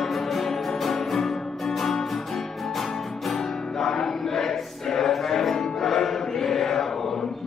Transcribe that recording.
Dann wächst der Tempel mehr und